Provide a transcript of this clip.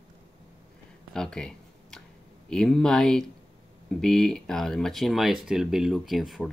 Okay, it might be the machine might still be looking for